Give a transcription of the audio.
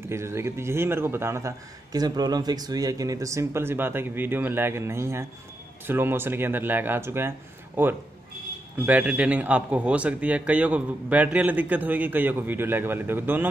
Increase हो जाएगी। तो यही मेरे को बताना था कि इसमें प्रॉब्लम फिक्स हुई है कि नहीं। तो सिंपल सी बात है कि वीडियो में लैग नहीं है, स्लो मोशन के अंदर लैग आ चुका है और बैटरी ड्रेनिंग आपको हो सकती है। कईयों को बैटरी वाली दिक्कत होगी, कईयों को वीडियो लैग वाली दिक्कत, दोनों।